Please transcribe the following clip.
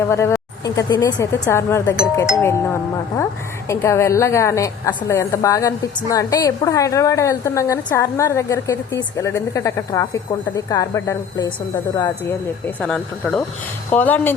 ఎవరెవరు ఇంకా తినేసి అయితే చార్మినార్ దగ్గరికి అయితే వెళ్ళాం అనమాట. ఇంకా వెళ్ళగానే అసలు ఎంత బాగా అనిపించిందో అంటే, ఎప్పుడు హైదరాబాద్ వెళ్తున్నాం కానీ చార్మినార్ దగ్గరికి అయితే తీసుకెళ్ళాడు. ఎందుకంటే అక్కడ ట్రాఫిక్ ఉంటుంది, కార్ పెట్టడానికి ప్లేస్ ఉండదు రాజీ అని చెప్పేసి అని అంటుంటాడు. కోదాడ నుంచి.